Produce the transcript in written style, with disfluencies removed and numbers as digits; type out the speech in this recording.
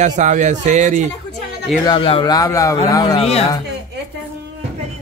Sabe hacer y bla, bla, bla, bla, bla, bla, bla. Este es un pedido.